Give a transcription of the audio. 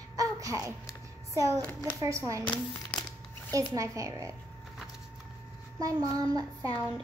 Okay, so the first one is my favorite. My mom found